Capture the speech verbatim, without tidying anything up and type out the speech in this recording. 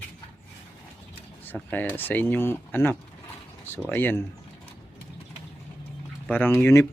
Sa, kaya, sa inyong anak. So ayan. Parang uniform.